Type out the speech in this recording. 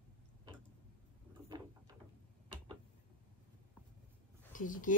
Did you get